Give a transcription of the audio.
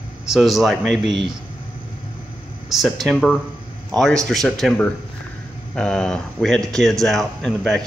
So it was like maybe September, August or September. We had the kids out in the back.